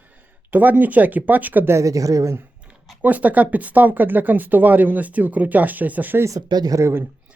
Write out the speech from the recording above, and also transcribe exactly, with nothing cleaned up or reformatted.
Товарні чеки, пачка дев'ять гривень. Ось така підставка для канцтоварів на стіл крутящаяся шістдесят п'ять гривень.